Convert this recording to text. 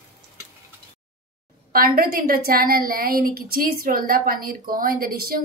பண்றதுன்ற சேனல்ல இன்னைக்கு cheese role தான் பண்ணியிருக்கோம். இந்த டிஷ்.